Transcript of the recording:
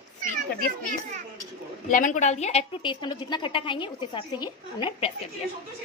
Squeeze कर दिया, squeeze. Lemon को डाल दिया, add to test, हम लोग जितना खट्टा खाएंगे उस हिसाब से ये हमने प्रेस कर दिया।